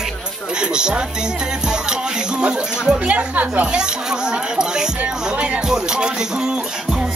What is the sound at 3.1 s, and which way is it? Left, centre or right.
Speech, right.